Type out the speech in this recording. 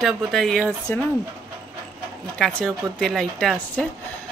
এটা বোধহয় ইয়ে হচ্ছে না, কাচের ওপর দিয়ে লাইটটা আসছে।